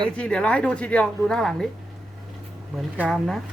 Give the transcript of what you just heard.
อีกทีเดี๋ยวเราให้ดูทีเดียวดูหน้าหลังนี้ เหมือนกันนะ